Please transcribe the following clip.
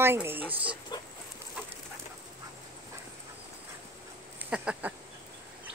Chinese.